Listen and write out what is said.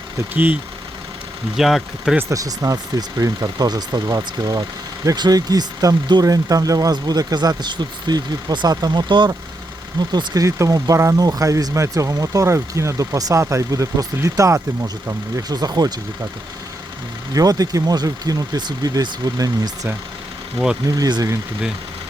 Такий, як 316 Спринтер, теж 120 кВт. Якщо якийсь там дурень там для вас буде казати, що тут стоїть від Passat мотор, ну то скажіть тому барану, хай візьме цього мотора і вкине до Passat і буде просто літати може там, якщо захоче літати. Його таки може вкинути собі десь в одне місце. От, не влізе він туди.